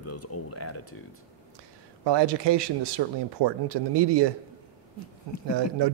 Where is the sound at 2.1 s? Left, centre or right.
Right.